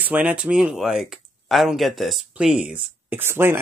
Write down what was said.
Explain it to me? Like, I don't get this. Please, explain.